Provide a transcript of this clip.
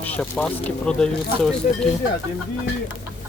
Ще паски продаються ось такі.